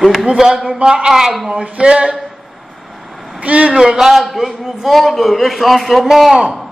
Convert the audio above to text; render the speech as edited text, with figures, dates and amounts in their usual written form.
Le gouvernement a annoncé qu'il y aura de nouveau le recensement.